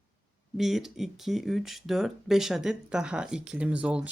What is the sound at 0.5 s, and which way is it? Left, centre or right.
Speech, centre.